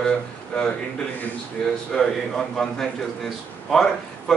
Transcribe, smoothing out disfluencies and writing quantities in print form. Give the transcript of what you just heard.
intelligence, yes, on conscientiousness, or for